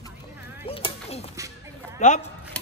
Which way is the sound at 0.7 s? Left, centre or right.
Left.